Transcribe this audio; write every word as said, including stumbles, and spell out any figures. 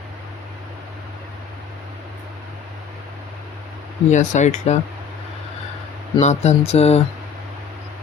या साईडला नाथांचं.